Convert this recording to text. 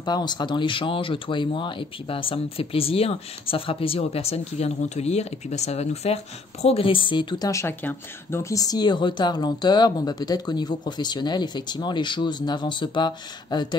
On sera dans l'échange, toi et moi, et puis bah, ça me fait plaisir, ça fera plaisir aux personnes qui viendront te lire, et puis bah, ça va nous faire progresser tout un chacun. Donc ici, retard, lenteur, bon bah, peut-être qu'au niveau professionnel, effectivement, les choses n'avancent pas.